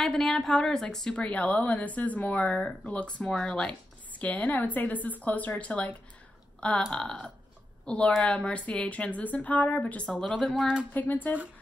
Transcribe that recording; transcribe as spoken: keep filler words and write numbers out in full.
Banana powder is like super yellow, and this is more, looks more like skin. I would say this is closer to like uh, Laura Mercier translucent powder, but just a little bit more pigmented.